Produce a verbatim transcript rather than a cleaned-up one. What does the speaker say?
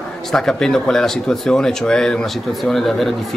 Sta capendo qual è la situazione, cioè una situazione davvero difficile.